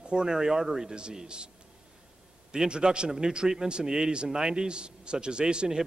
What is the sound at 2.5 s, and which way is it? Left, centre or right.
A man's voice, centre.